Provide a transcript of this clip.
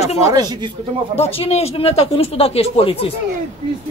Afară și discutăm afară. Dar cine ești dumneata? Că nu știu dacă ești polițist.